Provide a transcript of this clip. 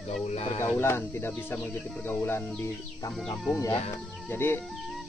Pergaulan, tidak bisa mengikuti pergaulan di kampung-kampung ya. Jadi.